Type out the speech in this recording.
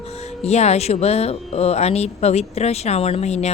या शुभ आणि पवित्र श्रावण महिन्या.